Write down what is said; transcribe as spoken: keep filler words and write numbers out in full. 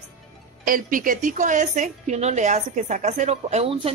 El piquetico ese que uno le hace, que saca cero, un centímetro.